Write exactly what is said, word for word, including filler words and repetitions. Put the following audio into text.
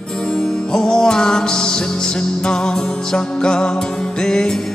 Oh, I'm sitting on dock of bay.